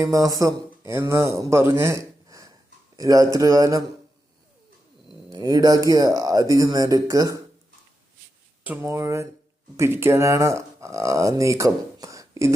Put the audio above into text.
മാസം എന്ന് പറഞ്ഞ് രാത്രികാലം ഈടാക്കിയ അധിക നിരക്ക് മുഴുവൻ പിരിക്കാനാണ് നീക്കം. ഇത്.